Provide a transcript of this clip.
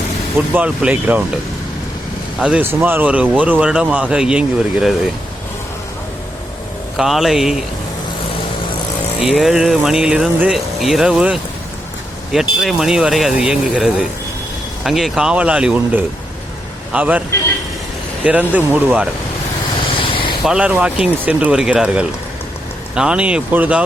Football play ground. அது சுமார் ஒரு வருடமாக இயங்கி வருகிறது. காலை 7 மணியிலிருந்து இரவு 8:30 மணி வரை அது இயங்குகிறது. அங்கே காவலாளி உண்டு. அவர் திறந்து மூடுவார். பலர் வாக்கிங் சென்று வருகிறார்கள். நானும் எப்பொழுதாவது.